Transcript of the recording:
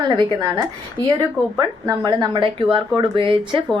ലഭിക്കുന്നതാണ്. ഈ ഒരു കൂപ്പൺ നമ്മൾ നമ്മുടെ QR code ഉപയോഗിച്ച് ഫോൺ